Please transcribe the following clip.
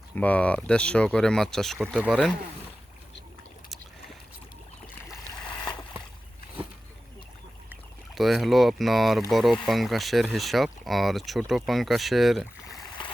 বা 150 করে মাছ চাষ করতে পারেন। তো এ হলো আপনার বড় পাঙ্কাশের হিসাব। আর ছোট পাঙ্কাশের।